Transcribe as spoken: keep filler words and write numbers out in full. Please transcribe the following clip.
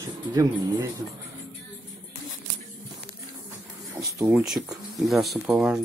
Где мы ездим. Стульчик для сопровождения.